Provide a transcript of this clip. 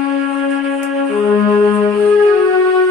(no speech)